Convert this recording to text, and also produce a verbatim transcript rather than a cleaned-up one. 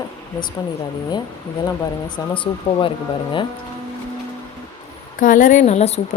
Miss பண்ணிடாதீங்க. இதெல்லாம் பாருங்கள், செம சூப்பராக இருக்குது பாருங்கள். கலரே நல்லா சூப்பராக.